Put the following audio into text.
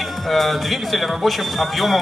Двигатель рабочим объемом.